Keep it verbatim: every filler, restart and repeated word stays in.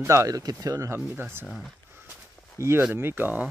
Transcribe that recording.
이렇게 표현을 합니다. 자, 이해가 됩니까?